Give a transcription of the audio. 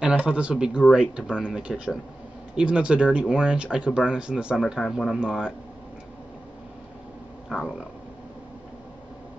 And I thought this would be great to burn in the kitchen. Even though it's a dirty orange, I could burn this in the summertime when I'm not, I don't know.